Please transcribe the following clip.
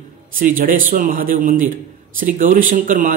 Shri Jadeshwar Mahadev Mandir, Shri Gaurishankar.